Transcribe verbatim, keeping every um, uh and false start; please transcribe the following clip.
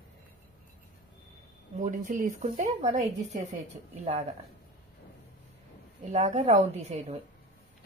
మూడు ఇంచులు తీసుకుంటే మనం అడ్జస్ట్ చేసేయచ్చు. ఇలాగా ఇలాగా రౌండ్ తీసేయడమే.